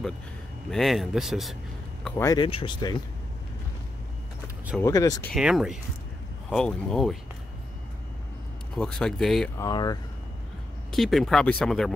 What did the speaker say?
But man, this is quite interesting. So look at this Camry. Holy moly. Looks like they are keeping probably some of their